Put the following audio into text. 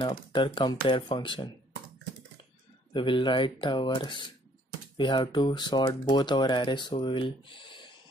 After compare function, we will write our, we have to sort both our arrays, so we will